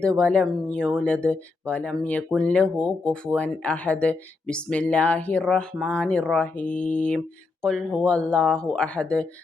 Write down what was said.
വലം യൂലദ് വലം യകുൻ ലഹു കുഫുവൻ അഹദ്. ബിസ്മില്ലാഹിർ റഹ്മാനിർ റഹീം. ഖുൽ ഹുവല്ലാഹു അഹദ്.